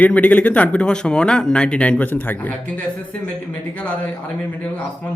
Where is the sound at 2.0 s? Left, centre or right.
Left.